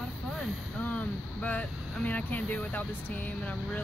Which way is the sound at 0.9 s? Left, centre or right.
Centre.